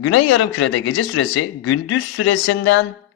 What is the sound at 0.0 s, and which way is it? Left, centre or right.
Speech, left.